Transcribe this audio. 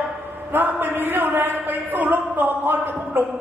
นะไม่มีเรี่ยวแรงไปสู้รบต่อกรกับพวกหนุ่ม